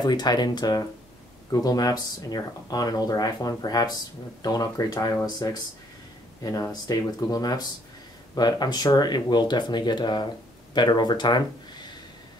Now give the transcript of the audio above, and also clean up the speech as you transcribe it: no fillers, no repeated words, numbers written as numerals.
Heavily tied into Google Maps and you're on an older iPhone, perhaps don't upgrade to iOS 6 and stay with Google Maps. But I'm sure it will definitely get better over time.